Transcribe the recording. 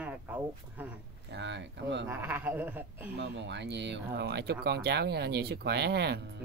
Cụ. Rồi, cảm ơn. Cảm ơn bà ngoại nhiều. Bà ngoại chúc con cháu nhiều sức khỏe ha.